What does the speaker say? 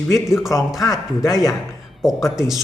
วิตหรือครองทาสอยู่ได้อย่างปกติ